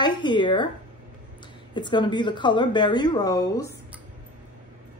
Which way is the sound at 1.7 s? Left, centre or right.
Centre.